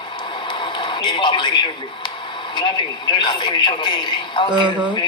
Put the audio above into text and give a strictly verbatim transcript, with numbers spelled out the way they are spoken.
In public. Pressure me. Nothing. There's Nothing. No pressure. Okay. Okay. Uh-huh.